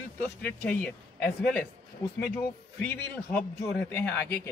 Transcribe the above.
तो स्ट्रेट चाहिए, as well as उसमें जो free wheel hub जो रहते हैं आगे के।